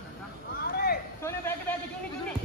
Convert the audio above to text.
Sonu back back.